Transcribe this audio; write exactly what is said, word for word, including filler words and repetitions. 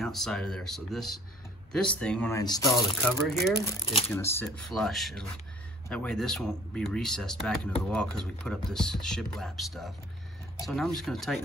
Outside of there. So this, this thing, when I install the cover here, is gonna sit flush. It'll, that way this won't be recessed back into the wall because we put up this shiplap stuff. So now I'm just gonna tighten.